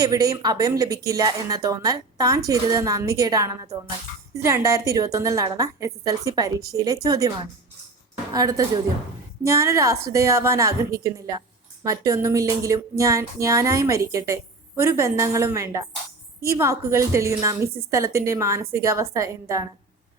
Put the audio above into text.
എവിടെയും അഭയം ലഭിക്കില്ല എന്ന തോന്നൽ, താൻ ചെയ്തത് നന്ദികേടാണെന്ന തോന്നൽ. ഇത് 2021 നടന്ന SSLC പരീക്ഷയിലെ ചോദ്യമാണ്. അടുത്ത ചോദ്യം, ഞാനൊരു ആശ്രിതയാവാൻ ആഗ്രഹിക്കുന്നില്ല. മറ്റൊന്നുമില്ലെങ്കിലും ഞാൻ ഞാനായി മരിക്കട്ടെ. ഒരു ബന്ധങ്ങളും വേണ്ട. ഈ വാക്കുകളിൽ തെളിയുന്ന മിസ്സിസ് തലത്തിന്റെ മാനസികാവസ്ഥ എന്താണ്?